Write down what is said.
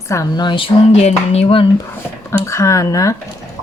สามน้อยช่วงเย็นวันนี้วัน อังคารนะ